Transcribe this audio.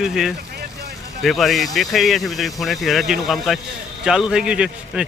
છે. વેપારી દેખાઈ રહ્યા છે મિત્રો, એ ખૂણેથી હરાજીનું કામકાજ ચાલુ થઈ ગયું છે અને.